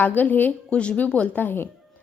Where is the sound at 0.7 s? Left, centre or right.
Left.